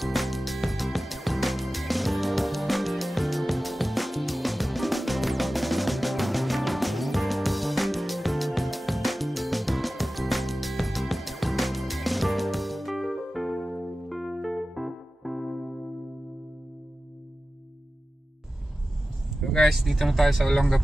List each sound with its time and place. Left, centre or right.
0.0 s music: centre
19.4 s speech: centre